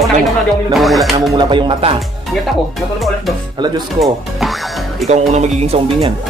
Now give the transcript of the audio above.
Namumula pa yung mata. Puyat ako, natulog ako alas 2. Ala Diyos ko. Ikaw ang unang magiging zombie niyan.